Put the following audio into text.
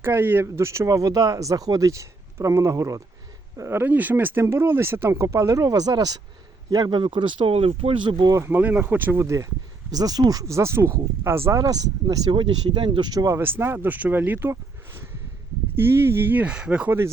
Дощова вода заходить прямо на город. Раніше ми з тим боролися, там копали рова, зараз якби використовували в пользу, бо малина хоче води в засуху. А зараз на сьогоднішній день дощова весна, дощове літо, і її виходить.